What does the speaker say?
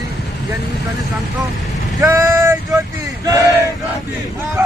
या निमित्ताने सांगतो. जय ज्योती, जय क्रांती.